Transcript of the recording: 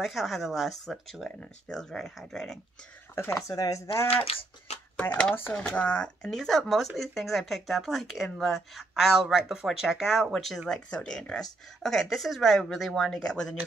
I like how it has a lot of slip to it and it feels very hydrating. Okay, so there's that. I also got, and these are most of these things I picked up like in the aisle right before checkout, which is like so dangerous. Okay, this is what I really wanted to get was a new